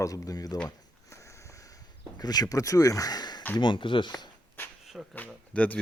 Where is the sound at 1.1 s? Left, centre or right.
Left.